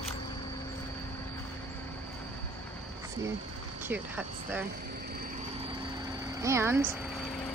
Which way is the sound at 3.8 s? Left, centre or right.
Centre.